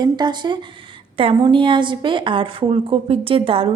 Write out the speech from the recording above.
আসে তেমনই আসবে। আর ফুলকপির যে দারুণ।